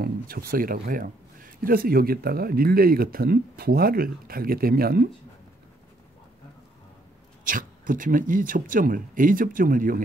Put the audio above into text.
접속이라고 해요. 이래서 여기에다가 릴레이 같은 부하를 달게 되면 착 붙으면 이 접점을, A 접점을 이용해.